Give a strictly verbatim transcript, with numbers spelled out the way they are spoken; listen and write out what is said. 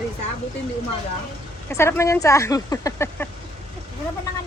Risa, buti hindi umaga. Kasarap man yan sa. Wala pa.